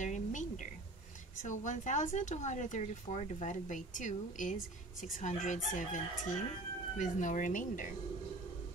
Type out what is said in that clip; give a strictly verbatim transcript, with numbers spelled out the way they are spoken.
The remainder. So one thousand two hundred thirty-four divided by two is six hundred seventeen with no remainder.